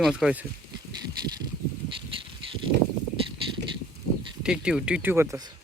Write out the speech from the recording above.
মাছ খাইছে। টিক টিউ টিক টিউ করতেছে।